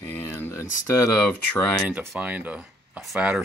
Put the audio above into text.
And instead of trying to find a fatter